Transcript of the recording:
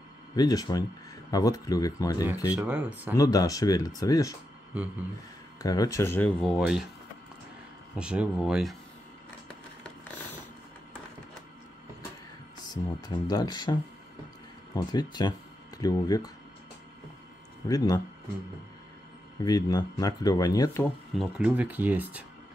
Видишь, Вань? А вот клювик маленький. Шевелится? Ну да, шевелится, видишь? Угу. Короче, живой. Живой. Смотрим дальше. Вот видите, клювик. Видно? Угу. Видно. Наклева нету, но клювик есть.